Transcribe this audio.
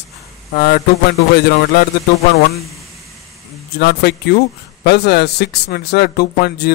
2.250 மீட்டரில். அடுத்து 2.105 Q plus 6 மினிட்ஸில் 2.0.